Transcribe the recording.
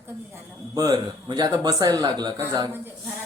कमी झालं. बरं, म्हणजे आता बसायला लागला का जाग? म्हणजे घरात.